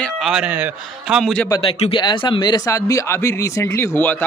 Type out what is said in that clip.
आ रहे हैं। हाँ मुझे पता है, क्योंकि ऐसा मेरे साथ भी अभी रिसेंटली हुआ था।